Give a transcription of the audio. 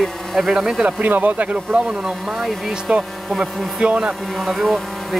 È veramente la prima volta che lo provo, non ho mai visto come funziona, quindi non avevo dei